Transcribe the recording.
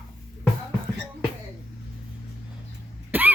I'm not going.